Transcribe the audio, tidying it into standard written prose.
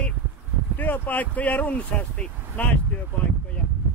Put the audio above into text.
Työpaikkoja runsaasti, naistyöpaikkoja.